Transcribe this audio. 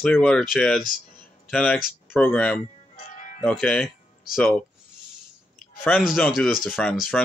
Clearwater Chad's 10X program. Okay, so friends don't do this to friends.